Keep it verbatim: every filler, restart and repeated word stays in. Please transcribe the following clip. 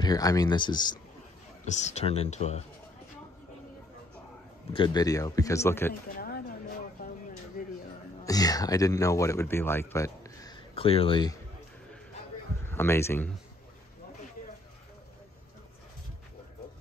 Here, I mean, this is, this turned into a good video because look at, I don't know if I'm gonna video or not. Yeah, I didn't know what it would be like, but clearly amazing.